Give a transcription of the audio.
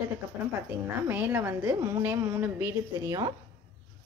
அதுக்கப்புறம் பார்த்திங்கன்னா மேலே வந்து 3 3 பீடு தெரியும்.